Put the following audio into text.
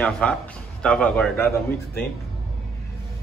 Minha VAP estava guardada há muito tempo.